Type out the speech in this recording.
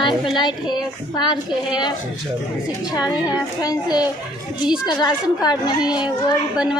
Light है, park है, शिक्षालय है, फेंस है, जिसका राशन कार्ड नहीं है वो भी बनवा।